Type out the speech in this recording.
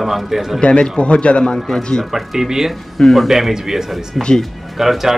मांगते हैं sir. Damage बहुत ज़्यादा मांगते हैं जी। सर, पट्टी भी है और डैमेज भी है सर इसमें जी। Colour chart.